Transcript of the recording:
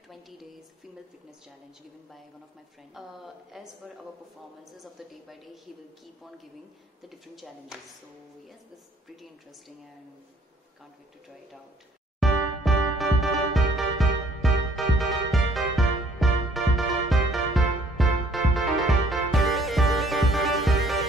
20 days female fitness challenge given by one of my friends. As per our performances of the day by day, he will keep on giving the different challenges. So yes, this is pretty interesting and can't wait to try it out.